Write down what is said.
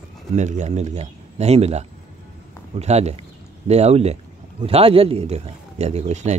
मिल गया, मिल गया, नहीं मिला, उठा ले, ले आओ ले, उठा जल्दी। देखा या देखो इसने।